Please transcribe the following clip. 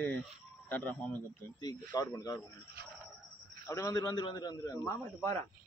காட்டுறா மாமா, கவர் பண்ணு, கவர் பண்ணு. அப்படியே வந்துரு வந்துரு வந்துரு வந்துரு. மாமா இது பாரு.